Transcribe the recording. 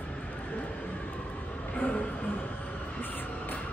よいしょ。